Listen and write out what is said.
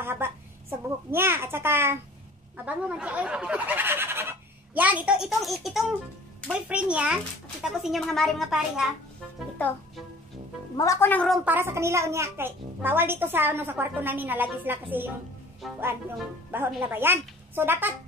Haba sa buhok niya. At saka, mabango man siya, oy. Yan, itong boyfriend niya. Pakita ko sa inyo mga mare, mga pare ha. Ito. Gumawa ko ng room para sa kanila unya. Kay bawal dito sa ano, sa kwarto namin na lagi sila kasi yung kuan, yung baho nila ba yan. So dapat